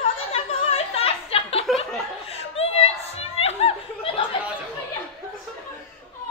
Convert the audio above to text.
我在讲话会傻笑，莫名其妙。我都没。